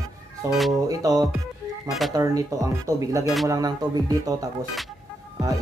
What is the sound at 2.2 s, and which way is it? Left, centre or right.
Speech, centre.